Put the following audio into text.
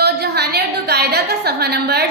जहान उर्दू कायदा का सफ़ा नंबर।